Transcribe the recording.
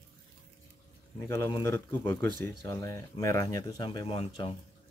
Ini kalau menurutku bagus sih, soalnya merahnya tuh sampai moncong.